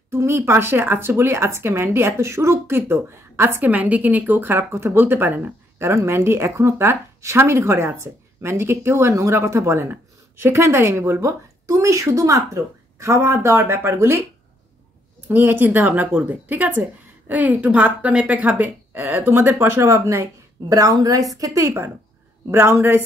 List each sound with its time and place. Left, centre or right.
0.1 s speech: right
15.2 s a woman's voice: right
22.5 s speech: right